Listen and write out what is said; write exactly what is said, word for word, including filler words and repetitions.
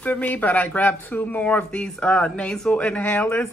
Me, but I grabbed two more of these uh, nasal inhalers.